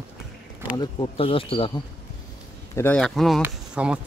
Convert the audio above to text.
আমাদের কোর্টটা জাস্ট দেখো, এটা এখনও সমস্ত।